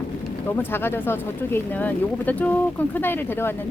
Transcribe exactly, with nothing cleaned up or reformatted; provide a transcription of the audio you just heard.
너무 작아져서 저쪽에 있는 요거보다 조금 큰 아이를 데려왔는데.